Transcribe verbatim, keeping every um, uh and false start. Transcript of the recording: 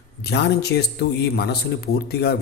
ధ్యానం చేస్తూ ఈ మనసుని పూర్తిగా.